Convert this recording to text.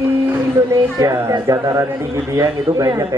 Indonesia. Ya, dataran tinggi Dieng itu banyak.